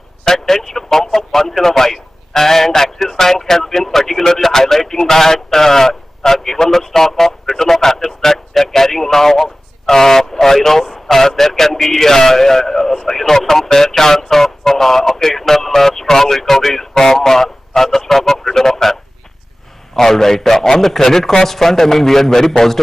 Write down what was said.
That tends to bump up once in a while. And Axis Bank has been particularly highlighting that given the stock of return of assets that they are carrying now, there can be some fair chance of occasional strong recoveries from the stock of return of assets. All right. On the credit cost front, I mean, we had very positive